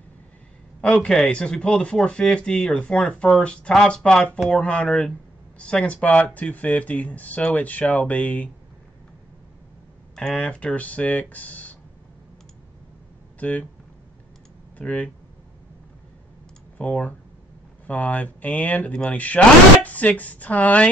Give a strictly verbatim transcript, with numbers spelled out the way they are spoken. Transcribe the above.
Okay, since we pulled the four fifty or the four hundred first, top spot four hundred, second spot two fifty, so it shall be. After six, two, three, four, five, and the money shot six times.